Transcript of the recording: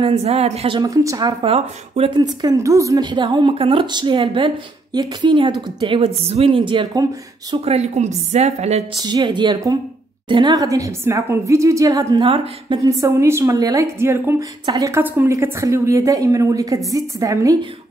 نزهه هاد الحاجة ما كنتش عارفاها ولا كنت كندوز من حداها وما كنردش ليها البال. يكفيني هذوك الدعوات الزوينين ديالكم. شكرا لكم بزاف على التشجيع ديالكم. هنا غادي نحبس معكم الفيديو ديال هذا النهار. ما تنسونيش من les likes ديالكم، تعليقاتكم اللي كتخليو ليا دائما واللي كتزيد تدعمني.